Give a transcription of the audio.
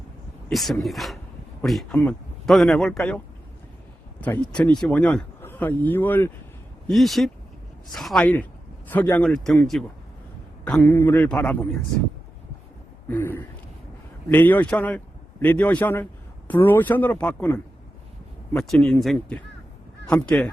있습니다. 우리 한번 도전해 볼까요? 자, 2025년 2월 24일 석양을 등지고 강물을 바라보면서 레디오션을 블루오션으로 바꾸는 멋진 인생길 함께.